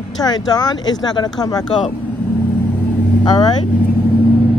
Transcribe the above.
Turn it on, it's not gonna come back up. All right.